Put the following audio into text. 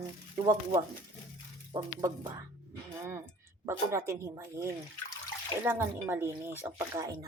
Iwagwag. Wagbag ba? Bago natin himayin. Kailangan imalinis ang pagkain.